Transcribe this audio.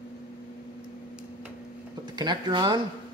Put the connector on.